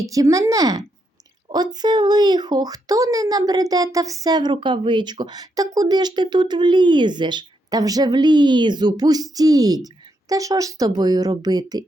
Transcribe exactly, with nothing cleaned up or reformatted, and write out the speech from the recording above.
І мене. Оце лихо, хто не набреде, та все в рукавичку. Та куди ж ти тут влізеш? Та вже влізу, пустіть. Та що ж з тобою робити?